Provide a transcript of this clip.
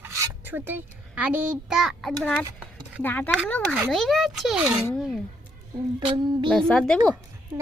ছোট। আর এইটা ডাঁটাগুলো ভালোই রয়েছে। ব্যাস, আর দেবো?